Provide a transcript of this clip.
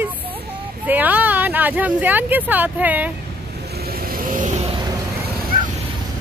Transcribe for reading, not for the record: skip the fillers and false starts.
ज़ियान, आज हम ज़ियान के साथ हैं।